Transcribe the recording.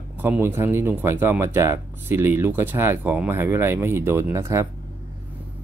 ข้อมูลครั้งนี้ลุงขวัญก็เอามาจากสิริลูกชาติของมหาวิทยาลัยมหิดลนะครับ